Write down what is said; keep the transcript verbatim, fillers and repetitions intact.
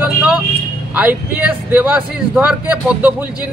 জন্য আইপিএস দেবাশিস ধরকে পদ্মফুল চিহ্ন।